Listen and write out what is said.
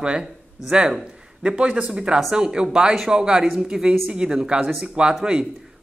é 0. Depois da subtração, eu baixo o algarismo que vem em seguida, no caso esse 4 aí.